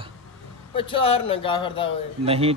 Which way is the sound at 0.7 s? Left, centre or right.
Centre.